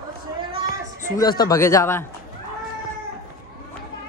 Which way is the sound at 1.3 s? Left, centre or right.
Centre.